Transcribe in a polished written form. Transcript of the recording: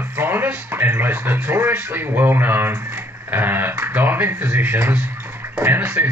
Finest and most notoriously well-known diving physicians,